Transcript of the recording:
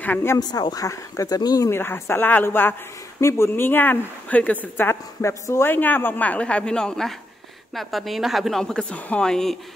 หันยามเช้าค่ะ ก็จะมีนี่แหละค่ะ ศาลาหรือว่ามีบุญมีงาน เพิ่นก็สิจัดแบบสวยงามมากๆเลยค่ะพี่น้องนะ ณ ตอนนี้นะคะ พี่น้อง เพิ่นก็สิห้อย